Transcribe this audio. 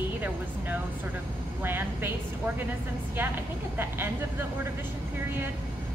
There was no sort of land-based organisms yet. I think at the end of the Ordovician period,